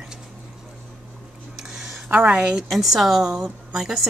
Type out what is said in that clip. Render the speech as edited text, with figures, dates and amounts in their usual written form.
All right, and so like I said,